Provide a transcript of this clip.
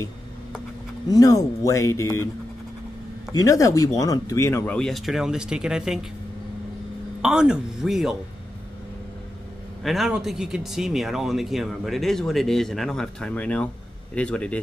No way, dude. You know that we won on 3 in a row yesterday on this ticket, I think? Unreal. And I don't think you can see me at all on the camera, but it is what it is, and I don't have time right now. It is what it is.